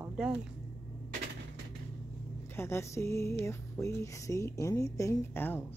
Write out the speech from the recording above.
All day. Okay, let's see if we see anything else.